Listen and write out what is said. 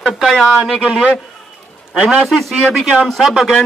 सबका यहाँ आने के लिए। एनआरसी सीएबी के हम सब अगेंस्ट।